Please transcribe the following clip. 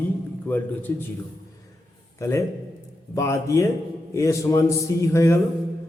equal to হচ্ছে 0। তাহলে বা দিয়ে এ সমান সি হয়ে গেল।